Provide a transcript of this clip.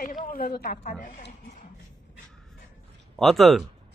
我来个大他的。阿走。